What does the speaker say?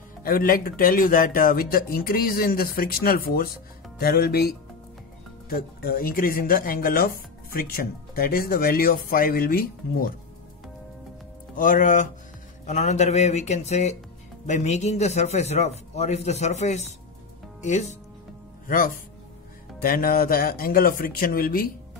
I would like to tell you that with the increase in the frictional force, there will be the increase in the angle of friction. That is, the value of phi will be more. Or on another way we can say, by making the surface rough, or if the surface is rough, then the angle of friction will be